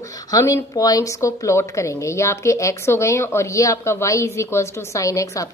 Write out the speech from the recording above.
हम इन पॉइंट्स को प्लॉट करेंगे। ये आपके x हो गए हैं और ये आपका y is equals to sine x।